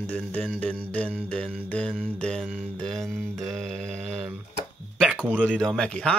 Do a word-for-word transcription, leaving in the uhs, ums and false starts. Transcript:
Dön, dön, dön, dön, dön, dön, dön, dön, dön. Bekúrod ide a Meki.